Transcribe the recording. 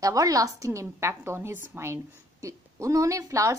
everlasting impact on his mind. उन्होंने flowers.